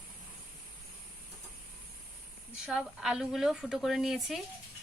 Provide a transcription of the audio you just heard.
সব আলুগুলো ফুটো করে নিয়েছি।